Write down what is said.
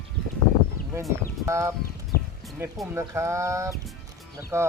คุณแม่หนิงครับ คุณแม่ปุ้มนะครับ แล้วก็